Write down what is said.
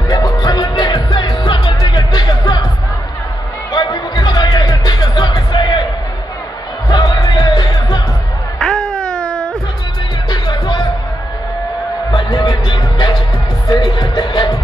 Never play nigga say suck a nigga niggas up. White people can say it. Niggas up can say it. Suck a nigga niggas up. Suck a nigga niggas up. My nigga deep magic, city had the heck.